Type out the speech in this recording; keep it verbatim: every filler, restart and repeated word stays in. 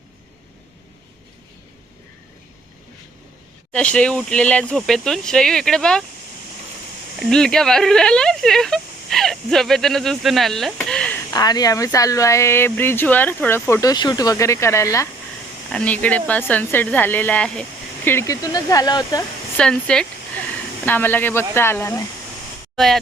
तर श्रेयू उठलेला आहे झोपेतून. श्रेयू, इकडे बघ, डुलक्या मारून राहिला श्रेयू, झोपेतूनच उचलून आणलं. आणि आम्ही चाललो आहे ब्रिजवर थोडं फोटोशूट वगैरे करायला. आणि इकडे पा, सनसेट झालेला आहे. खिडकीतूनच झाला होता सनसेट, पण आम्हाला काही बघता आला नाही.